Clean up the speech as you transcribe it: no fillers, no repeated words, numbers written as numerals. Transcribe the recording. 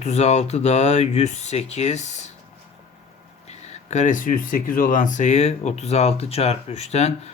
36 daha 108. Karesi 108 olan sayı 36 çarpı 3'ten.